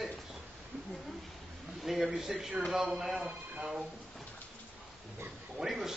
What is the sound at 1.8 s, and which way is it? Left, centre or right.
Speech, centre.